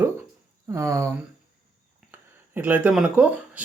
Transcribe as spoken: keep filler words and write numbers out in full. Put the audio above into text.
ఇట్లయితే మనకు.